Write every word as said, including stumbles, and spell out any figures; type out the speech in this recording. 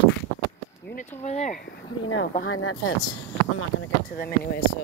Units over there. What do you know? Behind that fence. I'm not gonna get to them anyway, so.